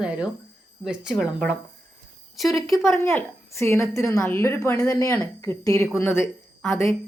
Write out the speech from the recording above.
നേരവും വെച്ച് വിളമ്പണം. ചുരുക്കി പറഞ്ഞാൽ സീനത്തിന് നല്ലൊരു പണി തന്നെയാണ് കിട്ടിയിരിക്കുന്നത്. അതെ.